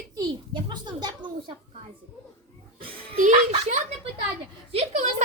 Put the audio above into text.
Я просто вдепнувся в казі. І ще одне питання. Звідки ви